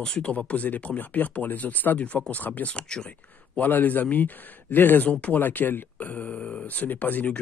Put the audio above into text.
Ensuite, on va poser les premières pierres pour les autres stades une fois qu'on sera bien structuré. Voilà les amis, les raisons pour lesquelles ce n'est pas inauguré.